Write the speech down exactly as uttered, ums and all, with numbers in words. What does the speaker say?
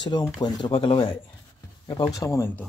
Si lo encuentro para que lo veáis. Voy a pausar un momento.